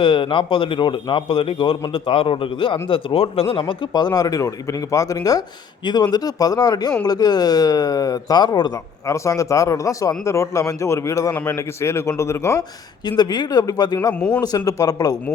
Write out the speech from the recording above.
40 அடி ரோடு, 40 அடி கவர்மெண்ட்டு தார் ரோடு இருக்குது. அந்த ரோட்லேருந்து நமக்கு 16 அடி ரோடு. இப்போ நீங்கள் பார்க்குறீங்க, இது வந்துட்டு 16 அடியும் உங்களுக்கு தார் ரோடு தான், அரசாங்க தார் ரோடு தான். ஸோ அந்த ரோட்டில் அமைஞ்ச ஒரு வீடை தான் நம்ம இன்றைக்கி சேலுக்கு கொண்டு வந்திருக்கோம். இந்த வீடு அப்படி பார்த்தீங்கன்னா 3 சென்ட் பரப்பளவு.